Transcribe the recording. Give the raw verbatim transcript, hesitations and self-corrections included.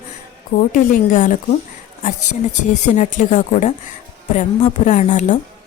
కోటి లింగాలకు అర్చన చేసినట్లుగా కూడా బ్రహ్మ పురాణాల్లో.